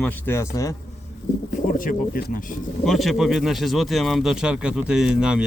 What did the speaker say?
Masz te jasne? W hurcie po 15 zł. Kurcie po 15 zł, ja mam do czarka tutaj namiar.